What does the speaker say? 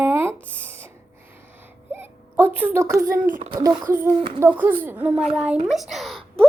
Evet. 39 9 numaraymış. Bu.